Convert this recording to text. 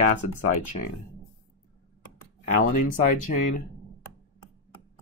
Acid side chain, alanine side chain,